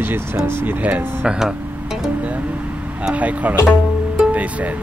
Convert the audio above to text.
Resistance it has. And then high quality, they said.